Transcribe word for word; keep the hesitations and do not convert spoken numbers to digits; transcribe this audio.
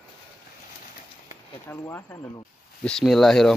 Eta luasan. Bismillahirrahmanirrahim.